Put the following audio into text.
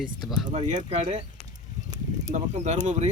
அது மாதிரி ஏற்காடு, இந்த பக்கம் தருமபுரி.